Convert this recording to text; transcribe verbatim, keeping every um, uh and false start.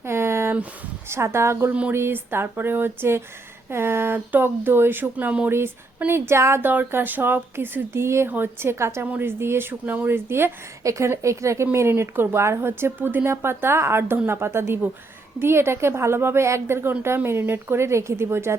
সাদা গোলমরিচ, তারপরে হচ্ছে টক দই, শুকনা মরিচ, মানে যা দরকার সব কিছু দিয়ে হচ্ছে কাঁচামরিচ দিয়ে, শুকনা মরিচ দিয়ে এখানে এটাকে ম্যারিনেট করব। আর হচ্ছে পুদিনা পাতা আর ধনিয়া পাতা দিব, দিয়ে এটাকে ভালোভাবে এক দেড় ঘন্টা ম্যারিনেট করে রেখে দিব। যাতে।